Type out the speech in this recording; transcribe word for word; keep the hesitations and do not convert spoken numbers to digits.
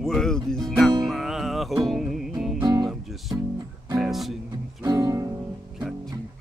World is not my home. I'm just passing through. Got to.